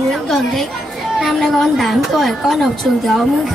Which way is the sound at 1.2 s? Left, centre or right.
Centre.